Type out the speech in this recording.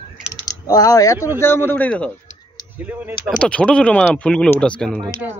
ও হ্যাঁ, এত লোক জায়গার মধ্যে উঠে গেছ। এত ছোট ছোট মা ফুলগুলো উঠাস কেন?